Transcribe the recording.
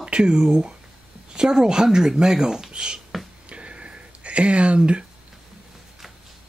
To several hundred megohms. And